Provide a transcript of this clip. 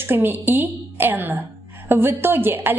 И, Н. В итоге.